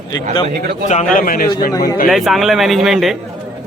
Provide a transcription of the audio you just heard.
एकदम चांगलं मॅनेजमेंट. लय चांगलं मॅनेजमेंट आहे.